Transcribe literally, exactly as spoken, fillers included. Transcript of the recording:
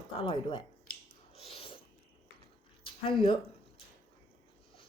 ก็อร่อยด้วย ให้เยอะ